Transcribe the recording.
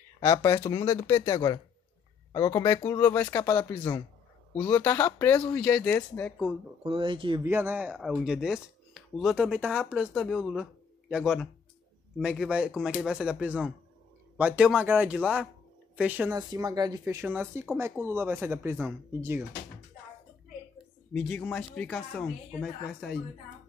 Aí aparece todo mundo é do PT agora. Agora como é que o Lula vai escapar da prisão? O Lula tava preso um dia desse, né? Quando a gente via, né? Um dia desse. O Lula também tava preso também, o Lula. E agora? Como é que ele vai sair da prisão? Vai ter uma grade lá, fechando assim, uma grade fechando assim. Como é que o Lula vai sair da prisão? Me diga. Me diga uma explicação. Como é que vai sair?